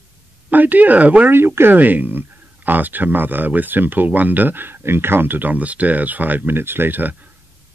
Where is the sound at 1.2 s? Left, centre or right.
Right.